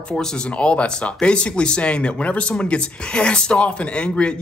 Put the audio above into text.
forces and all that stuff. Basically saying that whenever someone gets pissed off and angry at